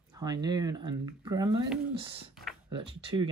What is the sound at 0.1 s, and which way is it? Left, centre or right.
Speech, centre.